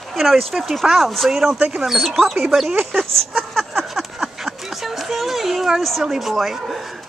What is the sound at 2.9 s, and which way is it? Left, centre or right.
Speech, right.